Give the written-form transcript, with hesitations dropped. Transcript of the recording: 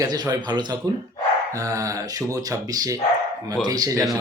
আছে, সবাই ভালো থাকুন। শুভ 26শে 23শে জানুয়ারি।